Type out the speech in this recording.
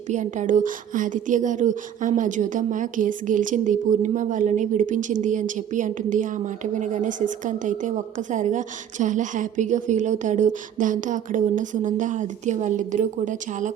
అంటాడు. ఆదిత్య గారు మా జ్యోతమ్మ కేసు గెలిచింది, పూర్ణిమ వాళ్ళని విడిపించింది అని చెప్పి అంటుంది. ఆ మాట వినగానే శశికాంత్ అయితే ఒక్కసారిగా చాలా హ్యాపీగా ఫీల్ అవుతాడు. దాంతో అక్కడ ఉన్న సునంద, ఆదిత్య వాళ్ళిద్దరూ కూడా చాలా.